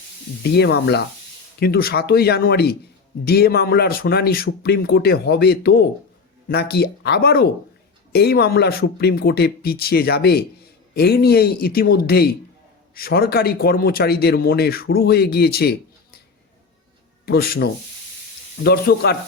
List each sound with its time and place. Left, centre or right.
0.5 s speech: left
17.2 s speech: left